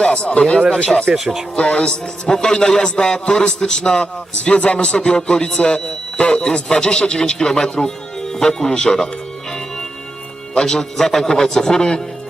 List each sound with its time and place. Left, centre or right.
0.0 s a man's voice: left
1.2 s speech: centre
1.5 s a man's voice: left
4.0 s a man's voice: left
10.5 s a man's voice: left